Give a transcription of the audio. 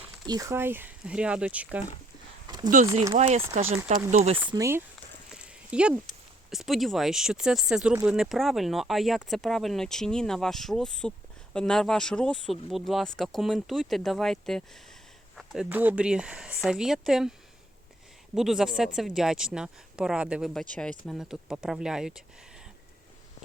І хай грядочка дозріває, скажімо так, до весни. Я сподіваюся, що це все зроблене правильно, а як це правильно чи ні, на ваш розсуд, будь ласка, коментуйте, давайте добрі совєти. Буду за все це вдячна. Поради, вибачаюсь, мене тут поправляють.